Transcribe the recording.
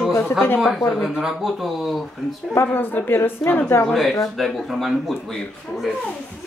Таня покормит. На работу, в принципе. Папа у нас завтра первую смену, да, погулять, дай бог, нормально будет, выехать погулять.